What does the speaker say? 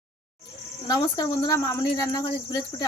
নমস্কার বন্ধুরা, মামনি রান্নাঘরে ভিলেজ ফুডে।